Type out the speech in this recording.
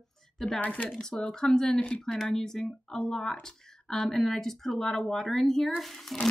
the bag that the soil comes in if you plan on using a lot. And then I just put a lot of water in here. And